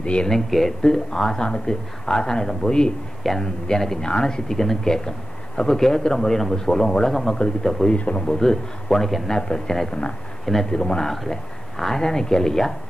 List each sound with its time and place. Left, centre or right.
0.0 s speech: left
0.3 s a man's voice: centre
10.4 s a man's voice: centre
10.7 s a man's voice: centre